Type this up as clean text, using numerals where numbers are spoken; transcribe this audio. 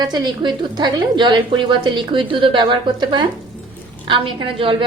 কাছে লিকুইড দুধ থাকলে জলের পরিবর্তে লিকুইড দুধও ব্যবহার করতে পারেন। আমি এখানে জল।